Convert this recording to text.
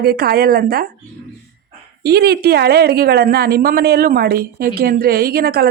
ಹಾಗೆ ಕಾಯಲ್ಲಂದ. ಈ ರೀತಿ ಹಳೆ ಅಡುಗೆಗಳನ್ನು ನಿಮ್ಮ ಮನೆಯಲ್ಲೂ ಮಾಡಿ, ಏಕೆಂದರೆ ಈಗಿನ ಕಾಲದ.